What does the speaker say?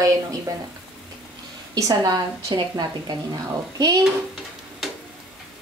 Gaya nung iba na isa na chinek natin kanina. Okay?